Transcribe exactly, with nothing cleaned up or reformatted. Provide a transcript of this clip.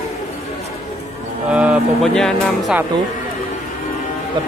Eh, bobotnya enam puluh satu.